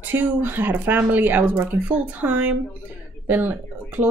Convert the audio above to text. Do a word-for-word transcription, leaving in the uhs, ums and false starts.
Two, I had a family. I was working full time. Then close.